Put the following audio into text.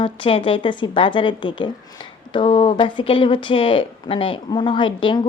হচ্ছে যাইতেছি বাজারের দিকে। তো বেসিক্যালি হচ্ছে মানে মনে হয় ডেঙ্গু।